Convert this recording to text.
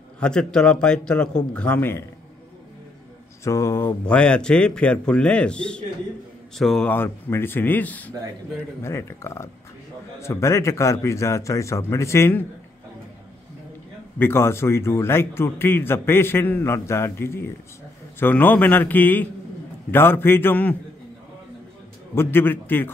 হাতের তলা পায়ের তলা খুব ঘামে, সো ভয় আছে, fearfulness. So our medicine is Baryta carb. So Baryta carb is the choice of medicine because we do like to treat the patient, not the disease. So no menarche, dwarfism, বুদ্ধিবৃত্তির।